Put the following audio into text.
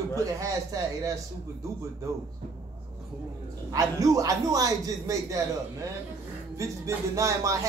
Put the hashtag, hey, that's super duper dope. I knew I ain't just make that up, man. Bitches been denying my.